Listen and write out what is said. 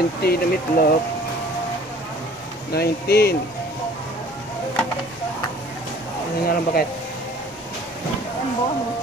20 na meatloaf. 19. Ano nga lang bakit? Ang bonus.